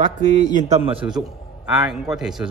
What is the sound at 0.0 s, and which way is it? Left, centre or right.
A man's voice, right.